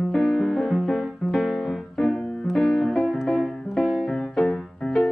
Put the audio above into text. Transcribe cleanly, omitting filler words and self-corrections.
(no speech)